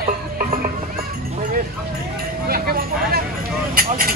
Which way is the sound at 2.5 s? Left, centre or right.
Right.